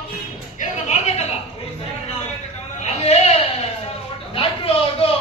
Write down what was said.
ಏನಾರ ಮಾಡ್ಬೇಕಲ್ಲ. ಅಲ್ಲಿ ಡಾಕ್ಟ್ರು ಇದು.